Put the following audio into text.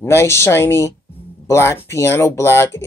Nice shiny black, piano black.